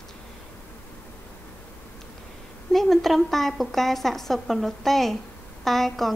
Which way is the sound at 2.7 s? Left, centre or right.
Centre.